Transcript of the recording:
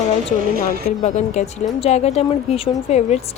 করার জন্য নারকেল বাগান গেছিলাম। জায়গাটা আমার ভীষণ ফেভারিট।